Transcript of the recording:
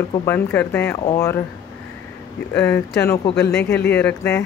को बंद कर दें और चनों को गलने के लिए रख दें।